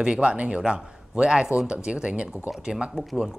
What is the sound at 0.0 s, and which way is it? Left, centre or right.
Speech, centre.